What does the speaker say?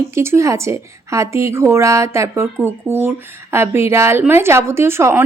কিছুই আছে, হাতি, ঘোড়া, তারপর কুকুর, বিড়াল, মানে যাবতীয়।